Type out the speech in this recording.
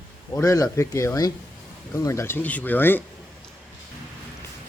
월요일날 뵐게요. 건강 잘 챙기시고요.